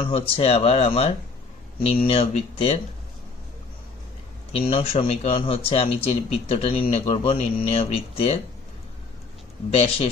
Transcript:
হচ্ছে আবার আমার নির্ণেয় বৃত্তের 3 নং সমীকরণ হচ্ছে আমি যে বৃত্তটা নির্ণয় করব নির্ণেয় বৃত্তের ব্যাসের।